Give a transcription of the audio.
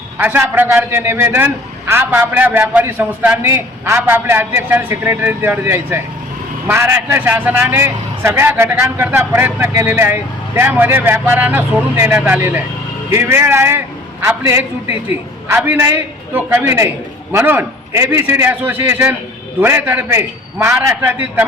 अशा प्रकारचे निवेदन आपापल्या व्यापारी संस्थांनी आपापल्या अध्यक्ष आणि सेक्रेटरी द्यायचं आहे. महाराष्ट्र शासनाने सगळ्या घटकांकरता प्रयत्न केलेले आहे, त्यामध्ये व्यापाऱ्यांना सोडून देण्यात आलेले आहे. ही वेळ आहे आपली एकजुटीची. अभी नाही तो कभी नाही. म्हणून ABCD association धुळेतर्फे महाराष्ट्रातील.